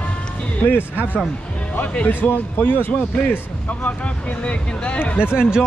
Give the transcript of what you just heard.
Please have some. Okay. It's for you as well, please. Come on, come กินเลยกินได้ Let's enjoy.